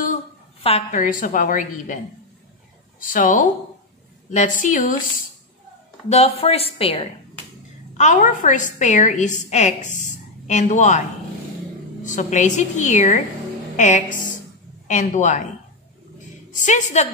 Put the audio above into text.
Factors of our given. So, let's use the first pair. Our first pair is x and y. So, place it here, x and y. Since the